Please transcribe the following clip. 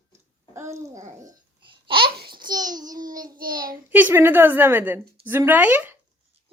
Onları. Hepsini. Hiçbirini de özlemedin. Zümra'yı?